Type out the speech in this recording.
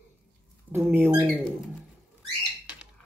Do meu...